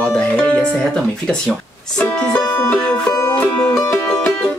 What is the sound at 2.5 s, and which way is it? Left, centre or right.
Music, centre.